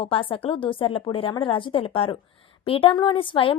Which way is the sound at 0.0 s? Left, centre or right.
Left.